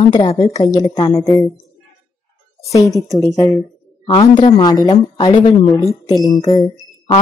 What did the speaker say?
ஆந்திராவில் கையெழுத்தானது. செய்தித்துளிகள். ஆந்திர மாநிலம் அலுவல் மொழி தெலுங்கு.